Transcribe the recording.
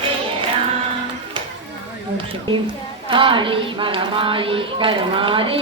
Kali Magamayi Karumari.